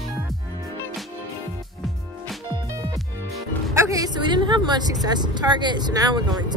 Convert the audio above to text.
Okay, so we didn't have much success in Target, so now we're going to